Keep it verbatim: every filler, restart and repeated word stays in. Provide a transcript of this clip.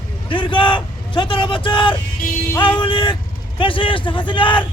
দীর্ঘ সতেরো বছর আওয়ামী লীগ ফ্যাসিস্ট হাসিনার।